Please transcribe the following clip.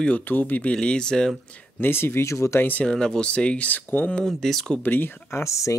YouTube, beleza? Nesse vídeo vou estar ensinando a vocês como descobrir a senha.